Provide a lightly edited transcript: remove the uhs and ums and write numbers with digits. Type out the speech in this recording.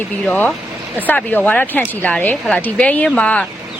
ပြီးတော့စပြီးတော့ဝါဒဖြန့်ချိလာတယ်ဟာလာ။ဒီပဲယင်းမှာ